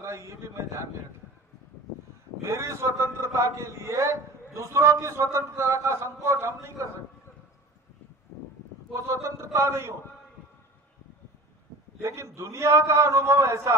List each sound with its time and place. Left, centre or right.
0.0 s a sound: right
2.4 s a man's voice: right
8.9 s a man's voice: right
12.0 s a man's voice: right